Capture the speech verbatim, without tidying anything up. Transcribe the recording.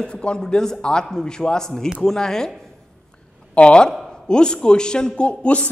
Confidence, आत्मविश्वास नहीं खोना है और उस क्वेश्चन को उस।